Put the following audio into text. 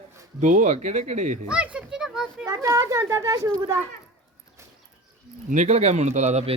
دو آ، کیہڑے کیہڑے ایہہ؟ اوئے سچی تاں پھس پیا۔ چاچا، اوہ جاندا پیا شوکدا۔ نکل گیا مینوں تاں لگدا پیا۔